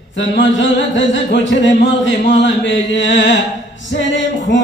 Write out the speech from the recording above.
Sen maşallah teze koçere mal malan beje. Serim.